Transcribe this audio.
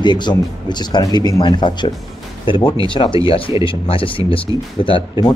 The Exomi, which is currently being manufactured. The remote nature of the ERC edition matches seamlessly with our remote